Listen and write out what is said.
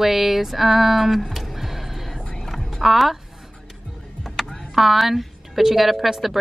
Ways, off, on, but you got to press the brake.